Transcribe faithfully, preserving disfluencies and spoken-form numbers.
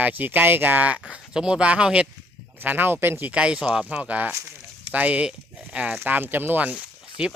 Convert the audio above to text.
ขี้ไก่กะสมมุติว่าเฮาเฮ็ดคันเฮาเป็นขี้ไก่สอบเฮาก็ ใส่อ่าตามจำนวนสิบ